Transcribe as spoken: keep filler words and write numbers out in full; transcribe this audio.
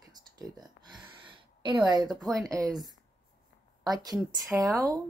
To do that. Anyway, the point is, I can tell.